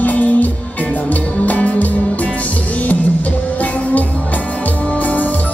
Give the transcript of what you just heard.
El amor, sí, el amor.